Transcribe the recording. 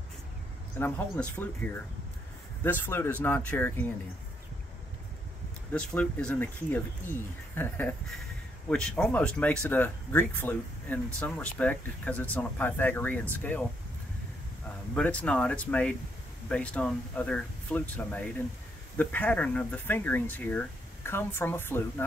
And I'm holding this flute here. This flute is not Cherokee Indian. This flute is in the key of E, which almost makes it a Greek flute in some respect because it's on a Pythagorean scale. But it's not. It's made based on other flutes that I made. And the pattern of the fingerings here come from a flute. And